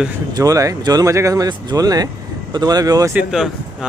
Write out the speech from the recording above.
झोल आहे, झोल म्हणजे कसं, म्हणजे झोल नाही पण तुम्हाला व्यवस्थित.